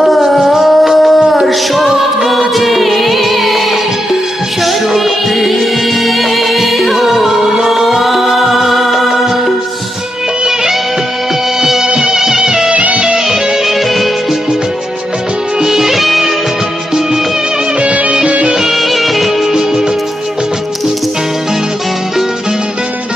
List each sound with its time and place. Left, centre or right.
0.0 s a sound: centre
1.5 s music: centre
4.6 s music: centre
11.6 s music: centre
12.7 s music: right
13.3 s music: centre
15.6 s music: centre
17.7 s music: right
18.7 s music: centre